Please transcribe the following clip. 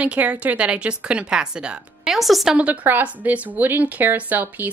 Character that I just couldn't pass it up. I also stumbled across this wooden carousel piece.